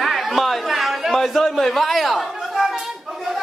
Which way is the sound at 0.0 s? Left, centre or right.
Centre.